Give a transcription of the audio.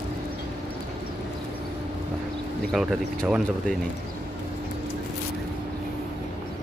Nah, ini kalau dari kejauhan seperti ini.